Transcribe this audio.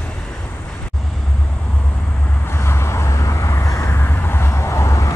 (no speech)